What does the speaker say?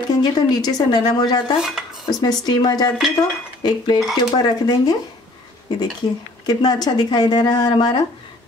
रखेंगे तो नीचे से नरम हो जाता, उसमें स्टीम आ जाती है, तो एक प्लेट के ऊपर रख देंगे। ये देखिए कितना अच्छा दिखाई दे रहा है हमारा।